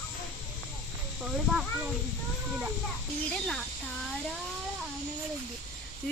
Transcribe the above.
ഇവിടെ ധാരാളം ആനകളുണ്ട്.